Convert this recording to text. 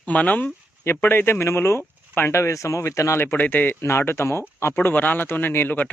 మనం ఎప్పుడైతే మినుములు పంట వేస్తామో, విత్తనాలు ఎప్పుడైతే నాటుతామో అప్పుడు వరాలతోనే నీళ్లు కట్టడం.